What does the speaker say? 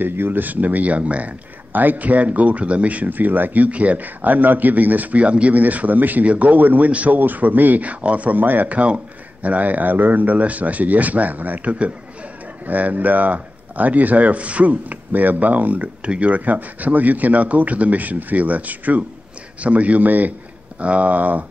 You listen to me, young man. I can't go to the mission field like you can. I'm not giving this for you. I'm giving this for the mission field. Go and win souls for me or for my account. And I learned a lesson. I said, yes, ma'am. And I took it. And I desire fruit may abound to your account. Some of you cannot go to the mission field. That's true. Some of you may